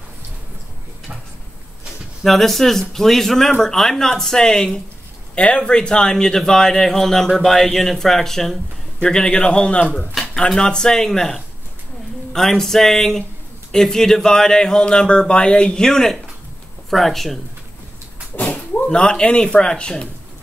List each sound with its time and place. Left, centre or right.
2.2 s a man's voice: centre; by 10.0 s left
10.5 s a man's voice: centre
18.3 s a sound: left
18.9 s a man's voice: centre